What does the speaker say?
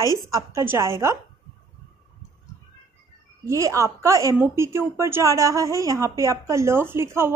आपका जाएगा। ये आपका MOP के ऊपर जा रहा है। यहाँ पे आपका लव लिखा हुआ।